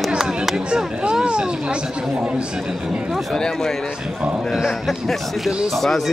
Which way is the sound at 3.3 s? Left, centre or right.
Centre.